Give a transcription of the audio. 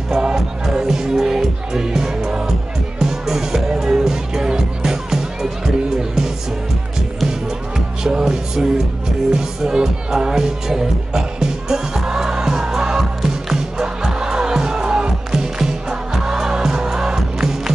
Thought you wake me up. If ever again, a feeling sent to you. Short and sweet, so I can.